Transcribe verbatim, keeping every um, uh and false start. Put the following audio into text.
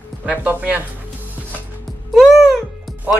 Laptopnya. Oh.